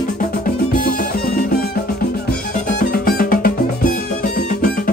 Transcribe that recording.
(no speech)